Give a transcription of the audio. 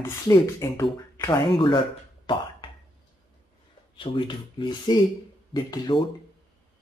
The slates into triangular part. So we see that the load